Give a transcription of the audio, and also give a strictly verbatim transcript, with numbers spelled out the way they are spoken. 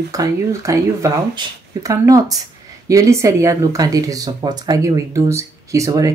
Can you can you vouch? You cannot. You only said he had no candidate to support, arguing with those he supported.